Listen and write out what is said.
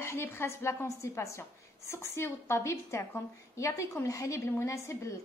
حليب خاص ب la constipation. سقسيو الطبيب تاعكم يعطيكم الحليب المناسب.